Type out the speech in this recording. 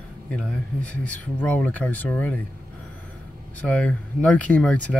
You know, it's a roller coaster already. So no chemo today.